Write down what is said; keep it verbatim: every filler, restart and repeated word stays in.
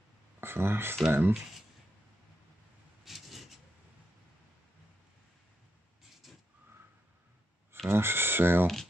So that's them. So that's a seal.